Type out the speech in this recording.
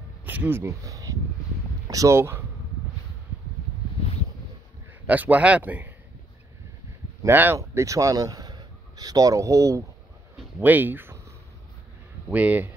Excuse me. So that's what happened. Now they trying to start a whole wave where